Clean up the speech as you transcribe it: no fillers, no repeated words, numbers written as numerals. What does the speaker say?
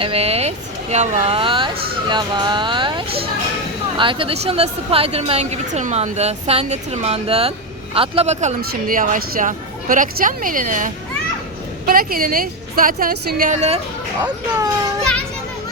Evet, yavaş, yavaş. Arkadaşın da Spiderman gibi tırmandı. Sen de tırmandın. Atla bakalım şimdi yavaşça. Bırakacak mı elini? Bırak elini. Zaten süngerler. Hoppa.